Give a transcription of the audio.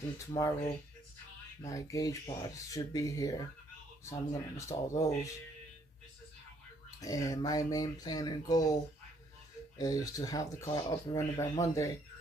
Tomorrow my gauge pods should be here, so I'm going to install those. And my main plan and goal is to have the car up and running by Monday.